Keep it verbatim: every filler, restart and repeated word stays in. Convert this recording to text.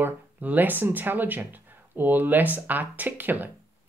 Less intelligent or less articulate.